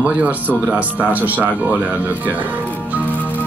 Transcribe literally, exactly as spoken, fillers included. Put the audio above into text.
Magyar Szobrász Társaság alelnöke.